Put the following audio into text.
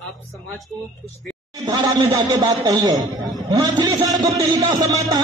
आप समाज को कुछ धारा में जाके बात कही है। मैथिली शरण गुप्त जी का समय।